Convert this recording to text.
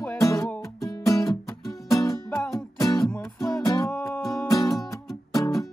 Fuego, bautismo en fuego.